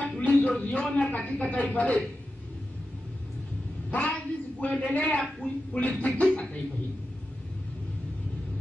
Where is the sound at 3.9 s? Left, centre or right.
Left.